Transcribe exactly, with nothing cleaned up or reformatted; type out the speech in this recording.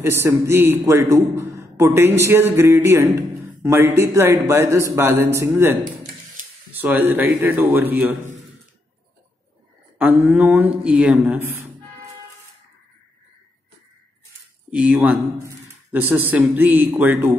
Is simply equal to potential gradient multiplied by this balancing length. So I'll write it over here. Unknown E M F E one, this is simply equal to